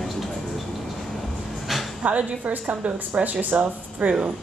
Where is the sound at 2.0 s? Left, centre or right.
Right.